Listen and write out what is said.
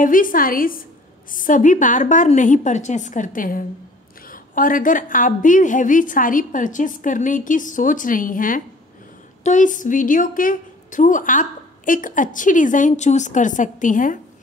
Heavy saris सभी बार बार नहीं purchase करते हैं और अगर आप भी हैवी साड़ी परचेस करने की सोच रही हैं तो इस वीडियो के थ्रू आप एक अच्छी डिज़ाइन चूज़ कर सकती हैं।